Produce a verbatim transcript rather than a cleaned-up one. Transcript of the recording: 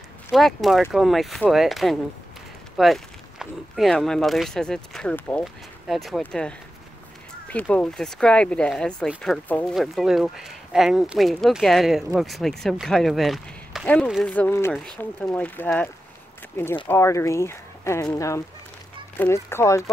Black mark on my foot, and but you know, my mother says it's purple. That's what the people describe it as, like purple or blue. And when you look at it, it looks like some kind of an embolism or something like that in your artery, and um, and it's caused by